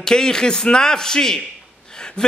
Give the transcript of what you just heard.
כוחות נפשי.